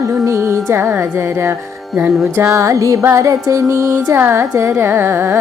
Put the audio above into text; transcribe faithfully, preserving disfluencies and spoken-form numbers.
నీ జాజర, నను జాలి బరచె నీ జాజర.